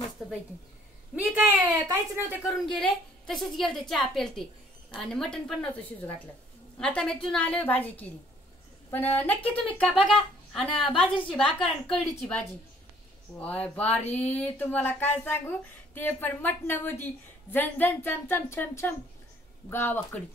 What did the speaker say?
मस्त पैकी. मी काय काहीच नव्हते करून गेले, तसेच गेलते, चहा पेलते आणि मटण पण नव्हतं शिजू घातलं. आता मी तिथून आले, भाजी केली. पण नक्की तुम्ही का बघा. आणि बाजरीची भाकर आणि करडीची भाजी, वाय बारी, तुम्हाला काय सांगू, ते पण मटणामध्ये झनझन चमचम छमछम गावाकडे.